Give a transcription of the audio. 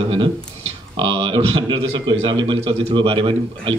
होइन, एउटा निर्देशकको हिसाबले मैले चलचित्रको बारेमा पनि अलिक।